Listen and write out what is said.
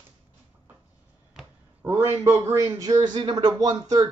Rainbow green jersey number to 113.